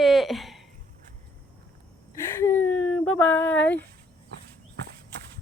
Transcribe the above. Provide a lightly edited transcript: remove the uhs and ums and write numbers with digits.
Bye bye.